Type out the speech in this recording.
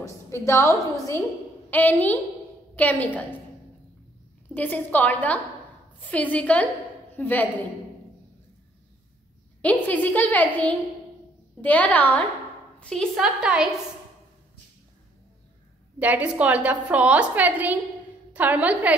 Without using any chemicals. This is called the physical weathering. In physical weathering, there are three subtypes, that is called the frost weathering, thermal pressure.